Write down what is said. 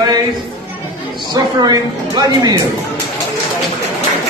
Place, Soferin Vladimir.